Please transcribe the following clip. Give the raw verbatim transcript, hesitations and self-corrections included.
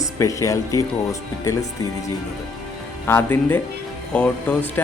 Speciality hospital സ്ഥിതി ചെയ്യുന്നത്. അതിന്റെ ഓട്ടോ.